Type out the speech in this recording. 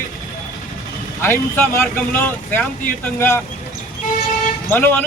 అహింసా మార్గంలో శాంతియుతంగా మనం.